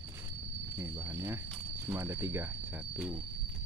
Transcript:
Ini bahannya cuma ada tiga. Satu.